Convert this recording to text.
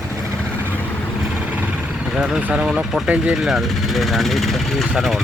ഇതാണ് സ്ഥലമുള്ള കോട്ടയം ജില്ലയിലാണ് ഈ സ്ഥലമുള്ളത്.